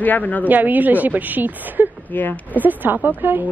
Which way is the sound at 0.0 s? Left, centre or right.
Left.